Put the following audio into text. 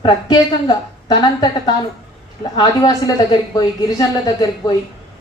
ప్రత్యేకంగా తనంతట తాను ఆదివాసీల దగ్గరికి పోయి, గిరిజనుల దగ్గరికి పోయి.